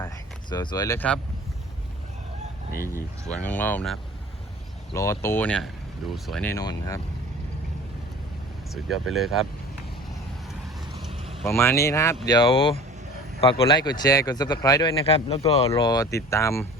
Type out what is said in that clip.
สวยๆเลยครับ นี่สวนของเรานะครับ รอโตเนี่ยดูสวยแน่นอนนะครับ สุดยอดไปเลยครับ ประมาณนี้นะครับ เดี๋ยวฝากกดไลค์กดแชร์กด subscribe ด้วยนะครับ แล้วก็รอติดตาม